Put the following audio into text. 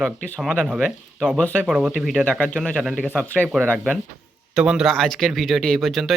একটি সমাধান হবে। তো অবশ্যই পরবর্তী ভিডিও দেখার জন্য চ্যানেলটিকে সাবস্ক্রাইব করে রাখবেন। তো বন্ধুরা, আজকের ভিডিওটি এই পর্যন্ত।